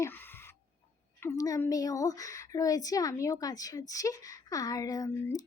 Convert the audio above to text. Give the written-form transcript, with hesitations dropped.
মেয়েও রয়েছে, আমিও কাজ সারছি। আর।